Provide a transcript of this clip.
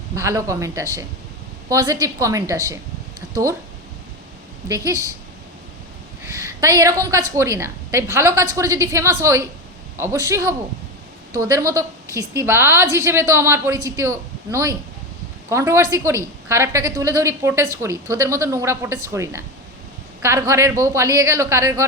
ভালো কমেন্ট আসে, positive comment আসে। আর তোর দেখিস, তাই এরকম কাজ করি না। তাই ভালো কাজ করে যদি ফেমাস হই, অবশ্যই হব। তোদের মতো খিস্তিবাজ হিসেবে তো আমার পরিচিত নই। কন্ট্রোভার্সি করি, খারাপটাকে তুলে ধরি, প্রোটেস্ট করি, তোদের মতো নোংরা প্রোটেস্ট করি না। কার ঘরের বউ পালিয়ে গেল, কারের ঘর।